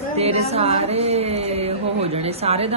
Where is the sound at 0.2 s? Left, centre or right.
Centre.